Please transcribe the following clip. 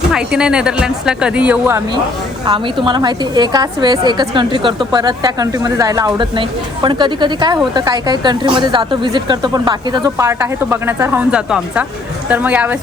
माहिती नाही नेदरलँड्सला कधी येऊ आम्ही. आम्ही तुम्हाला माहिती एकाच वेळेस एकच कंट्री करतो, परत त्या कंट्रीमध्ये जायला आवडत नाही. पण कधी कधी काय होतं, काय काही कंट्रीमध्ये जातो, व्हिजिट करतो, पण बाकीचा जो पार्ट आहे तो बघण्याचा राहून जातो आमचा. तर मग यावेळेस.